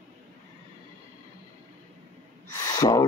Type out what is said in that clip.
So.